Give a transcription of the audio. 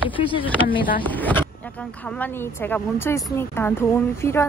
표시해줄 겁니다. 약간 가만히 제가 멈춰있으니까 도움이 필요한.